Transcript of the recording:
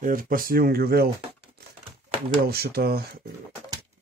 Ir pasijungiu vėl šitą.